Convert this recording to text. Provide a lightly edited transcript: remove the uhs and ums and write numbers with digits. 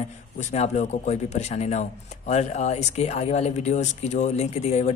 उसमें आप लोगों को कोई भी परेशानी ना हो। और इसके आगे वाले वीडियोस की जो लिंक दी गई वो।